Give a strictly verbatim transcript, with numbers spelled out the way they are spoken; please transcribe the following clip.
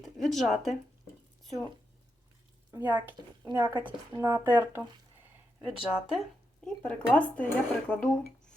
Віджати цю м'якоть натерту, віджати і перекласти, я перекладу.